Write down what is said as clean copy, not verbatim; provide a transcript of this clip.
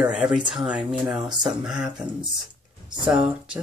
Every time, you know, something happens. So just